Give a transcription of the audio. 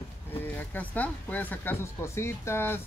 Acá está, puede sacar sus cositas.